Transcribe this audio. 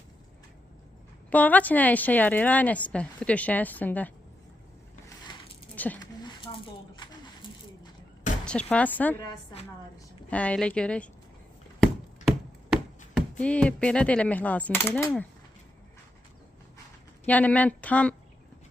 Bu ağac nə işə yarayır ay Nəsibə? Bu döşəyin üstündə. Tam doldursun, üstünü şey eləyəcəm. Çırparsan? Görərsən nə arayacağım. Hə, elə görək. Bir belə də eləmək lazımdır, eləmi? Yəni mən tam.